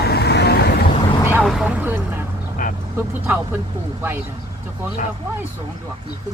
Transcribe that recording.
ไปเอาของเพิ่นน่ะ ครับ เพิ่นผู้เฒ่าเพิ่นปลูกไว้น่ะเจ้าของเลยว่าโอ้ยสองดอกนี่คือ